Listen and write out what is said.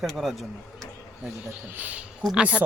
করার জন্য। এই যে দেখেন, খুবই। আচ্ছা।